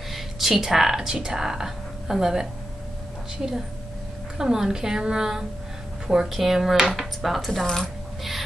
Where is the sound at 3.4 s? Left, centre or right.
Right.